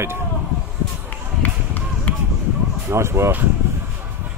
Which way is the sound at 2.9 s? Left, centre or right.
Right.